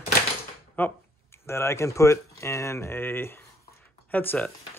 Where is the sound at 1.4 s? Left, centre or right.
Left.